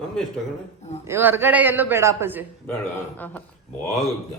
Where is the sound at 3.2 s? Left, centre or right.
Centre.